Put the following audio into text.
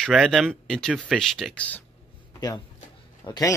Shred them into fish sticks. Yeah. Okay,